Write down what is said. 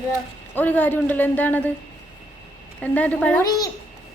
ഒരു കാര്യമുണ്ടല്ലോ, എന്താണത്? എന്താണ് പഴം?